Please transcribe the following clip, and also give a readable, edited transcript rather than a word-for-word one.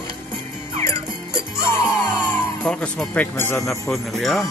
Koliko smo pekmeza napunili, a?